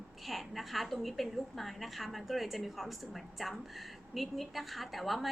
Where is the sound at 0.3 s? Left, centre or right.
Centre.